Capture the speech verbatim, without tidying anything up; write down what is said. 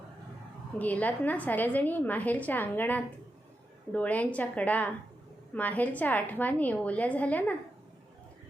गेलात ना साऱ्याजणी माहेरच्या अंगणात? डोळ्यांच्या कडा माहेरच्या आठवाने ओल्या झाल्या ना?